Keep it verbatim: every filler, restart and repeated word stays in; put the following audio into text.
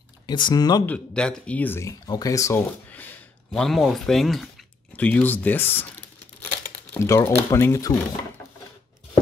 It's not that easy. Okay, so one more thing to use this door opening tool.